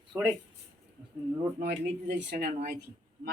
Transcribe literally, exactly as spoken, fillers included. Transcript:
છોડે લોટનો એટલે લીધી જઈશ ચણાનો અહીંથી.